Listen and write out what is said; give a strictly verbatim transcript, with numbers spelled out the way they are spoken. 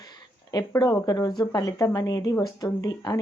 ఎప్పుడో ఒకరోజు ఫలితం అనేది వస్తుంది అని.